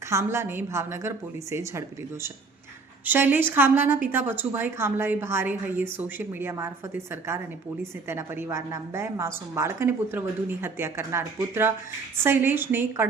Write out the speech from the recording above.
ખામલાને ભાવનગર પોલીસે ઝડપી લીધો છે. શૈલેષ ખામલાના પિતા બચુભાઈ ખામલાએ ભારે હૈયે સોશિયલ મીડિયા મારફતે સરકાર અને પોલીસને તેના પરિવારના બે માસૂમ બાળક અને પુત્રવધૂની હત્યા કરનાર પુત્ર શૈલેષને કડક